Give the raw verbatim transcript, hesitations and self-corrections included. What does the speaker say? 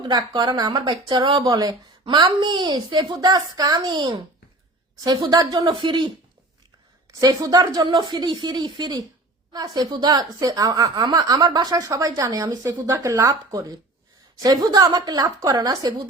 রাগ করে না। আমার বাচ্চারাও বলে, মাম্মি, সেফুদাস কামিং। সেফুদার জন্য ফ্রি, সেফুদার জন্য free, free, free. না, সেফুদা আমার আমার বাসায় সবাই জানে আমি সেফুদাকে লাভ করি। সেফুদা আমাকে লাভ করে না, সেফুদা।